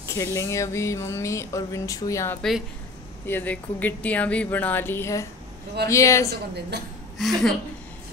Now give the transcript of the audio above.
खेलेंगे अभी मम्मी और विंशु यहाँ पे। ये देखो गिट्टियाँ भी बना ली है। ये।